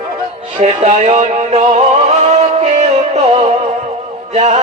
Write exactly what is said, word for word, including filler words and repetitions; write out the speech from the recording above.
সেটা অন্য কেউ তো।